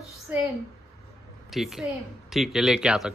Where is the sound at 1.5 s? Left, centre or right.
Centre.